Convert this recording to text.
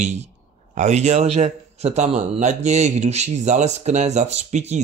A viděl, že se tam na dně jejich duší zaleskne, zatřpytí.